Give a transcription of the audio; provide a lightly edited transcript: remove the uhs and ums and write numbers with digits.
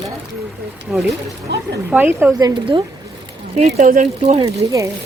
ನೋಡಿ, 5000ದ್ದು 3200ಗೆ.